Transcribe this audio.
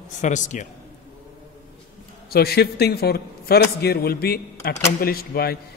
First gear. So shifting for first gear will be accomplished by